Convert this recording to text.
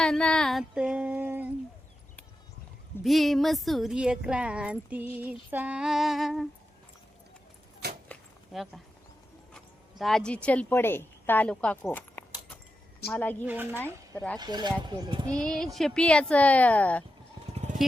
नात भीम सूर्यक्रांतीचा. हो का? दाजी चल पडे तालुका को. मला घेऊन नाही तर अकेले अकेले. ही शेपियाच. ही.